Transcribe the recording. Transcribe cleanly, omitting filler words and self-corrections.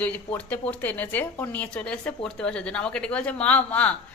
ওই যে পড়তে পড়তে এনেছে, ও নিয়ে চলে এসেছে পড়তে বসার জন্য। আমাকে ডেকে বলছে মা মা।